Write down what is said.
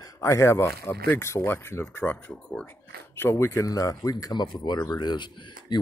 I have a big selection of trucks, of course, so we can come up with whatever it is you